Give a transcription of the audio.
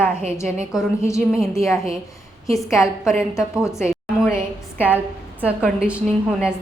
आहे, जेणेकरून ही जी मेहंदी आहे ही स्कॅल्पपर्यंत पोहोचेल. त्यामुळे स्कॅल्पचं कंडिशनिंग होण्यास.